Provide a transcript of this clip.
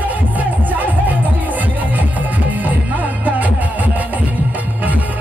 जैसे चाहे वैसे माता रानी।